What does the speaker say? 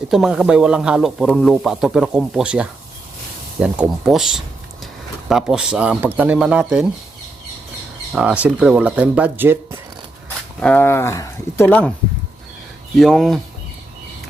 Ito mga kabay, walang halo, purong lupa to, pero compost siya. Yan, compost. Tapos ang pagtaniman natin, siyempre wala tayong budget. Ito lang yung